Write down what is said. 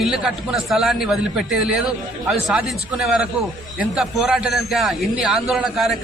ఇల్లు కట్టుకున్న స్థలాన్ని వదిలిపెట్టేది లేదు. అవి సాధించుకునే వరకు ఎంత పోరాటానికి, ఎన్ని ఆందోళన కార్యక్రమాలు.